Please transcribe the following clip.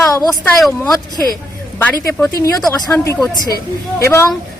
অবস্থায়ও মদ খেয়ে বাড়িতে প্রতিনিয়ত অশান্তি করছে এবং।